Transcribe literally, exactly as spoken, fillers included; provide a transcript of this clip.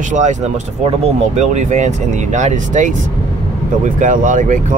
Specialize in the most affordable mobility vans in the United States, but we've got a lot of great cars.